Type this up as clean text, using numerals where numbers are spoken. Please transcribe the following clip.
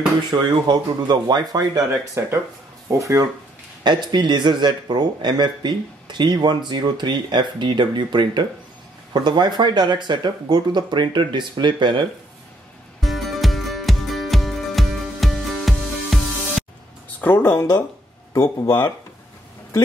To show you how to do the Wi-Fi direct setup of your HP LaserJet Pro MFP 3103 FDW printer. For the Wi-Fi direct setup, go to the printer display panel. Scroll down the top bar, click